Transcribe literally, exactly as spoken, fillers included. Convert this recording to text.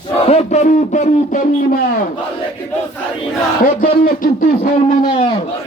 ও দড়ি দড়ি দড়ি না, ও ধরলে কিন্তু ছাড়বো না।